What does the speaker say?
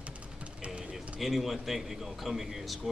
And if anyone think they're gonna come in here and score